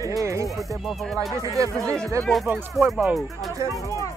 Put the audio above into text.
Yeah, he put that motherfucker like this in that position. That motherfucker sport mode. I'm telling you.